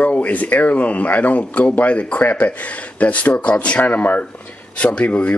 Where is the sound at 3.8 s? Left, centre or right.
Left.